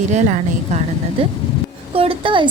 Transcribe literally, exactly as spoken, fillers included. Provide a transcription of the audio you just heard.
മെറ്റീരിയലാണ് ഈ കാണുന്നത്. കൊടുത്ത പൈസ.